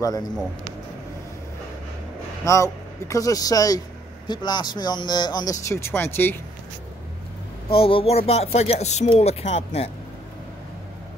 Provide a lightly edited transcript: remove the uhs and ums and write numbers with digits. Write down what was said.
Well anymore. Now, because I say, people ask me on this 220, oh well, what about if I get a smaller cabinet?